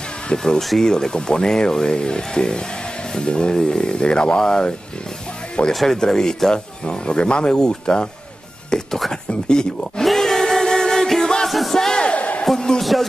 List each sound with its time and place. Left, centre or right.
0.3 s speech: centre
0.6 s speech: centre
0.8 s speech: centre
8.6 s whispering: centre
9.3 s speech: centre
9.9 s a sound: centre
11.4 s music: centre
12.0 s a sound: left
12.5 s speech: centre